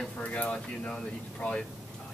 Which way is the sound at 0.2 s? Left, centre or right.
Centre.